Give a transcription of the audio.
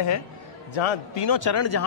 हैं, जहां तीनों चरण जहां।